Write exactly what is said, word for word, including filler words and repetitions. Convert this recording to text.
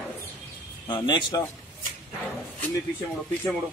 हाँ, नेक्स्ट आओ। तुम भी पीछे मुड़ो, पीछे मुड़ो।